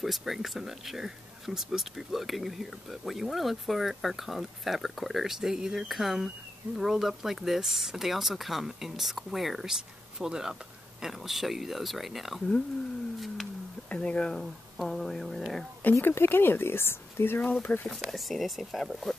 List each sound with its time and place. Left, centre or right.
0.0 s speech: centre
13.8 s speech: centre
15.8 s speech: left
17.4 s speech: left
17.8 s speech: centre